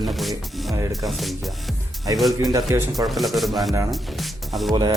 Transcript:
പോയി എടുക്കാൻ ശ്രമിക്കുക. ഐബേൾ ക്യൂവിന്റെ അത്യാവശ്യം കുഴപ്പമില്ലാത്തൊരു ബ്രാൻഡാണ്. അതുപോലെ.